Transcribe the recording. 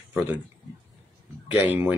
for the game-winning.